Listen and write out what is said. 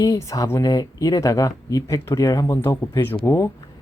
4분의 1에다가 2 factorial 한 번 더 곱해주고.